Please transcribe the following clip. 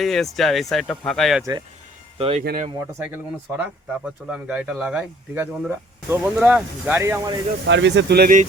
এসছে, আর এই সাইডটা ফাঁকাই আছে। তো এখানে মোটর সাইকেল কোনো সরা, তারপর চলো আমি গাড়িটা লাগাই, ঠিক আছে বন্ধুরা। তো বন্ধুরা গাড়ি আমার এই যে সার্ভিসে তুলে দিয়েছি।